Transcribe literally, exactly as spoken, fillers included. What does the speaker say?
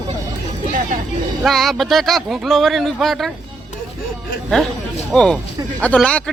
લા, આ બધા કા ઘૂંઘલો વરીને ઊભા હતા? હે, ઓહો, આ તો લાકડી.